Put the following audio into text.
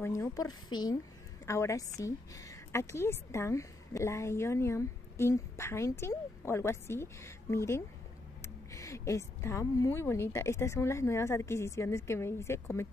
Por fin, ahora sí. Aquí están la Aeonium Ink Painting o algo así. Miren, está muy bonita. Estas son las nuevas adquisiciones que me hice.